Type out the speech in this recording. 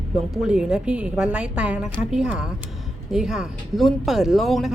หลวงปู่หลิวนะพี่วัดไร่แตงนะคะ พี่ค่ะ นี่ค่ะ รุ่นเปิดโลกนะคะ